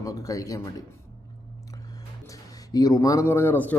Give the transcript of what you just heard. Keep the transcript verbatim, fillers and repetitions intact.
നമുക്ക് കഴിക്കാൻ വേണ്ടി. ഈ റുമാൻ എന്ന് പറഞ്ഞ റെസ്റ്റോറൻറ്റ്.